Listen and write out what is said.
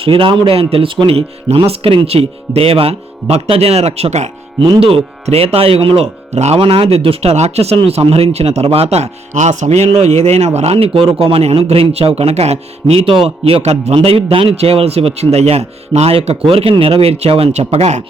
శ్రీరాముడే అని తెలుసుకుని నమస్కరించి, దేవ భక్తజన రక్షక, ముందు త్రేతాయుగంలో రావణాది దుష్ట రాక్షసులను సంహరించిన తర్వాత ఆ సమయంలో ఏదైనా వరాన్ని కోరుకోమని అనుగ్రహించావు కనుక నీతో ఈ యొక్క ద్వంద్వయుద్ధాన్ని చేయవలసి వచ్చిందయ్యా, నా యొక్క కోరికను నెరవేర్చావు అని చెప్పగా,